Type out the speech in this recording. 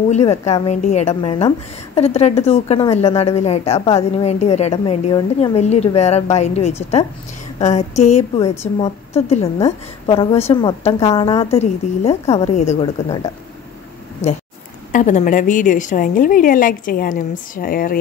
നൂല് വെക്കാൻ വേണ്ടി ഇടം വേണം, ഒരു ത്രെഡ് തൂക്കണമല്ലോ നടുവിലായിട്ട്. അപ്പോൾ അതിന് വേണ്ടി ഒരിടം വേണ്ടിയോണ്ട് ഞാൻ വലിയൊരു വേറെ ബൈൻഡ് വെച്ചിട്ട് ടേപ്പ് വെച്ച് മൊത്തത്തിലൊന്ന് പുറകുവശം മൊത്തം കാണാത്ത രീതിയിൽ കവർ ചെയ്ത് കൊടുക്കുന്നുണ്ട്. അപ്പോൾ നമ്മുടെ വീഡിയോ ഇഷ്ടമായെങ്കിൽ വീഡിയോ ലൈക്ക് ചെയ്യാനും ഷെയർ.